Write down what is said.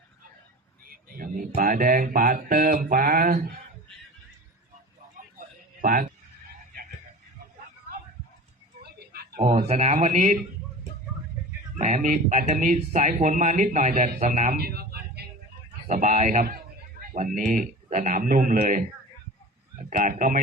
ยังมีป๋าแดงป๋าเติมป๋า โอ้สนามวันนี้ แหมมีอาจจะมีสายฝนมานิดหน่อยแต่สนาม สบายครับ วันนี้สนามนุ่มเลย อากาศก็ไม่